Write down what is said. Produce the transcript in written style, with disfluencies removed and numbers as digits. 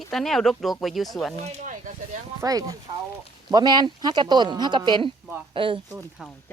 มีแต่แนวดกๆ ไว้อยู่สวน ไฟ บ่แม่น ฮักกะต้น ฮักกะเป็น เออ ต้นเฒ่า